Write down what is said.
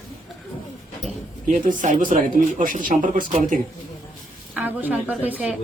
বিয়ে তো 4 বছর আগে, তুমি ওর সাথে সম্পর্ক করছো কবে থেকে? আগে সম্পর্ক হয়েছে।